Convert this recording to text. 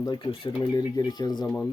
Göstermeleri gereken zamanda.